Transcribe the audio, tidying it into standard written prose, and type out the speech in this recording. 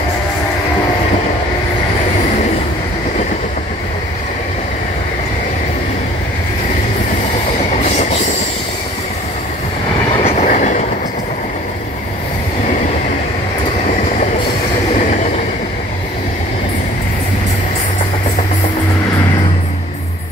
(no speech)